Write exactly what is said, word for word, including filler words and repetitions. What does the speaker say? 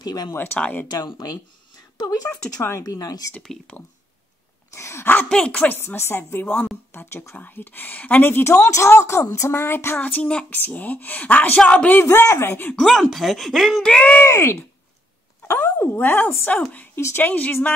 When we're tired, don't we? But we'd have to try and be nice to people. Happy Christmas, everyone, Badger cried. And if you don't all come to my party next year, I shall be very grumpy indeed. Oh, well, so he's changed his mind.